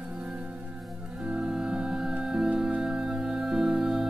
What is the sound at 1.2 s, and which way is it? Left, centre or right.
Music, centre.